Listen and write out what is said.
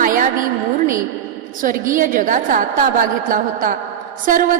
मायावी मूरने स्वर्गीय जगाचा ताबा घेतला होता. सर्व.